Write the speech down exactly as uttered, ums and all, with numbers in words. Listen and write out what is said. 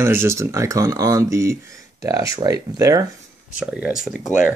And there's just an icon on the dash right there. Sorry guys for the glare.